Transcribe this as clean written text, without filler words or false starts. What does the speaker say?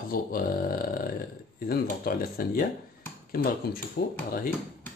إذا نضغطوا على الثانية كما راكم تشوفوا راهي.